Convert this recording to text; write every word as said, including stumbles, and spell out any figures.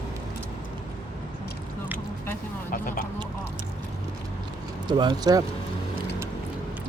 เครื่องเขาใกล้สิมา เอาสบาย เขาลวกออก แต่ว่าแซ่บ.